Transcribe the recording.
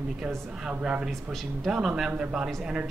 Because how gravity's pushing down on them, their body's energy.